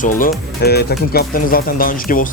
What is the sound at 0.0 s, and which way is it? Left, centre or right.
Speech, left.